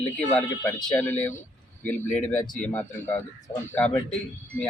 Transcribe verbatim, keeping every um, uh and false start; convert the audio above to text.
వీళ్ళకి వాళ్ళకి పరిచయాలు లేవు. వీళ్ళు బ్లేడ్ బ్యాచ్ ఏమాత్రం కాదు. కాబట్టి మీ.